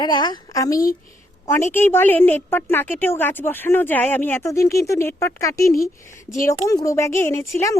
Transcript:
আমি অনেকেই বলেন নেটপট না কেটেও গাছ বসানো যায়, আমি এতদিন কিন্তু নেটপট কাটিনি, যেরকম গ্রো ব্যাগে এনেছিলাম।